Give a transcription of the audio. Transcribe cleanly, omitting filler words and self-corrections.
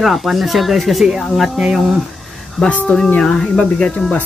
Hirapan na siya guys kasi iangat niya yung baston niya. Mabigat yung baston.